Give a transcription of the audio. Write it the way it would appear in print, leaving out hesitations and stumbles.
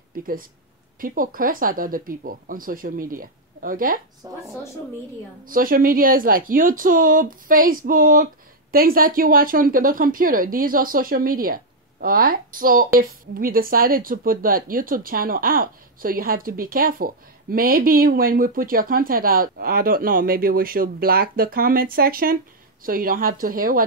Because people curse at other people on social media. Okay? So what's social media? Social media is like YouTube, Facebook, things that you watch on the computer. These are social media. All right? So if we decided to put that YouTube channel out, so you have to be careful. Maybe when we put your content out, I don't know, maybe we should block the comment section so you don't have to hear what